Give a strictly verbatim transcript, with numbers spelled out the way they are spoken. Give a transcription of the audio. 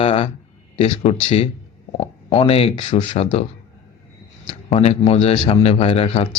Test করছি, অনেক সুস্বাদু, অনেক মজায় সামনে ভাইরা খাচ্ছে।